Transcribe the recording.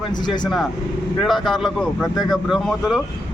చేసిన క్రీడాకారులకు ప్రత్యేక బహుమతులు.